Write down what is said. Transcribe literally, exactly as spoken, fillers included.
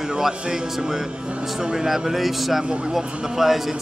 The right things, and we're installing our beliefs and what we want from the players into.